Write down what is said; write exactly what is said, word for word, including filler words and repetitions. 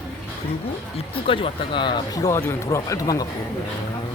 그리고 입구까지 왔다가 비가 와가지고 그냥 돌아와 빨리 도망갔고.